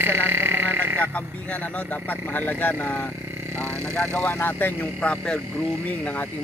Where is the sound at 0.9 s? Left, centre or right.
Centre.